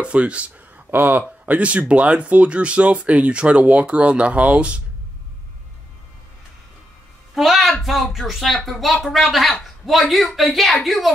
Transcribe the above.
Netflix. I guess you blindfold yourself and you try to walk around the house. Blindfold yourself and walk around the house. Well, you will.